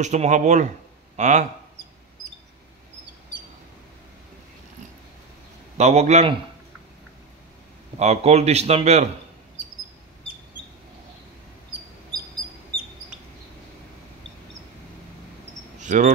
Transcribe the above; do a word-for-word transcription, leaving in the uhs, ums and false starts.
Gusto mo habol, ha? Tawag lang. Uh, call this number. Zero.